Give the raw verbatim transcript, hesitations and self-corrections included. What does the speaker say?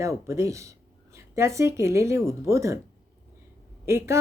उपदेश, त्याचे केलेले उद्बोधन एका.